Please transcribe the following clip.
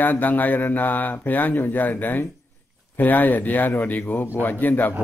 သံဃာရတနာ ဘုရားညွှန်ကြားတဲ့အတိုင်း ဘုရားရဲ့တရားတော်တွေကို ကိုယ်ကကျင့်တတ်ဖို